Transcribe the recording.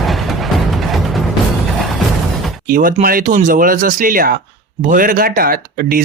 यवतमाळ येथून जवळच असलेल्या भोयर घाटात.